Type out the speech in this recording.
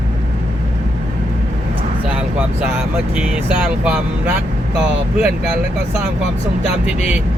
สร้างความสามัคคีสร้างความรักต่อเพื่อนกัน แล้วก็สร้างความทรงจำที่ดี